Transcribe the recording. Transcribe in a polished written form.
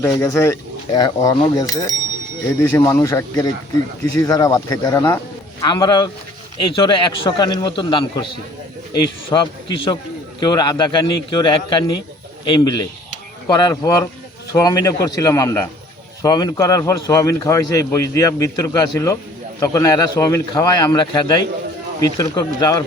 গেছে, অহনও গেছে। এই দেশে মানুষ একেবারে কৃষি ছাড়া ভাত খাইতে পারে না। আমরা এই চরে 100 কানির মতন দান করছি। এই সব কৃষক কেউ আধা কানি, কেউ এক কানি, এই মিলে করার পর সোয়াবিনও করছিলাম আমরা। সোয়াবিন করার পর সোয়াবিন খাওয়াইছে, এই বই দিয়া বিতর্ক আছিল, তখন এরা সোয়াবিন খাওয়ায়, আমরা খেদাই। বিতর্ক যাওয়ার।